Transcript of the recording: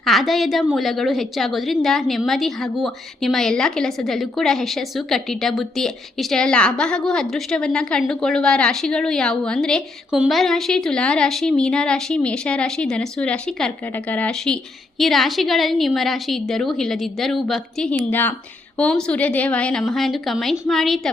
ಆದಾಯದ ಮೂಲಗಳು ಹೆಚ್ಚಾಗೋದ್ರಿಂದ ನೆಮ್ಮದಿ ಹಾಗೂ ನಿಮ್ಮ ಎಲ್ಲ ಕೆಲಸದಲ್ಲೂ ಕೂಡ ಯಶಸ್ಸು ಕಟ್ಟಿಟ್ಟ ಬುತ್ತಿ. ಇಷ್ಟೆಲ್ಲ ಲಾಭ ಹಾಗೂ ಅದೃಷ್ಟವನ್ನು ಕಂಡುಕೊಳ್ಳುವ ರಾಶಿಗಳು ಯಾವುವು ಅಂದರೆ ಕುಂಭರಾಶಿ, ತುಲಾರಾಶಿ, ಮೀನರಾಶಿ, ಮೇಷರಾಶಿ, ಧನಸ್ಸು ರಾಶಿ, ಕರ್ಕಾಟಕ ರಾಶಿ. ಈ ರಾಶಿಗಳಲ್ಲಿ ನಿಮ್ಮ ರಾಶಿ ಇದ್ದರೂ ಇಲ್ಲದಿದ್ದರೂ ಭಕ್ತಿಯಿಂದ ಓಂ ಸೂರ್ಯದೇವಾಯ ನಮಃ ಎಂದು ಕಮೆಂಟ್ ಮಾಡಿ.